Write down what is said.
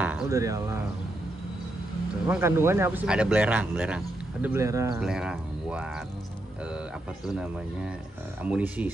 Oh, dari alam. Emang kandungannya apa sih? Ada belerang, belerang. Ada belerang. Belerang buat apa tuh namanya, amunisi.